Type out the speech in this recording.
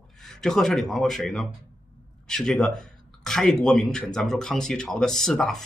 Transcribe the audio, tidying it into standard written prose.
这赫舍里皇后谁呢？是这个开国名臣，咱们说康熙朝的四大。